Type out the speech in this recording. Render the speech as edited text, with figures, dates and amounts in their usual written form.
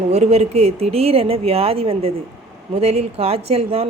ஒருவருக்கு திடீரென வியாதி வந்தது. முதலில் காய்ச்சல்தான்.